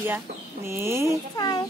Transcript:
Ya, nih.